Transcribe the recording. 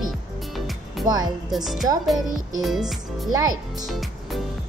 While the strawberry is light.